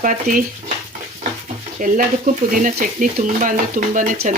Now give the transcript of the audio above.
ಚಪಾತಿ ಎಲ್ಲದಕ್ಕೂ ಪುದೀನ ಚಟ್ನಿ ತುಂಬ ಅಂದರೆ ತುಂಬಾ.